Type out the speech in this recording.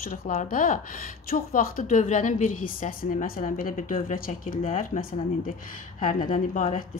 Tapşırıqlarda çox vaxtı dövrənin bir hissəsini, məsələn, belə bir dövrə çəkirlər. Məsələn, indi hər nədən ibarətdirsə.